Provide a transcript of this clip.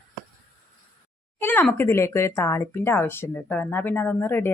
ഇനി നമുക്കിതിലേക്ക് ഒരു താളിപ്പിന്റെ ആവശ്യമുണ്ട് കേട്ടോ. എന്നാൽ പിന്നെ അതൊന്ന് റെഡി.